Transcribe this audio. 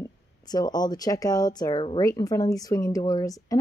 So all the checkouts are right in front of these swinging doors, and